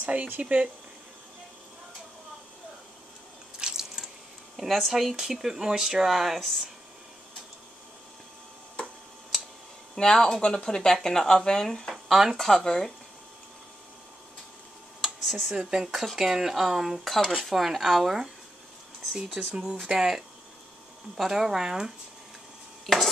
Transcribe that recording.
That's how you keep it. And that's how you keep it moisturized. Now I'm going to put it back in the oven, uncovered. Since it's been cooking covered for an hour. So you just move that butter around. You just